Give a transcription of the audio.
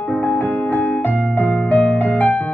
(no speech)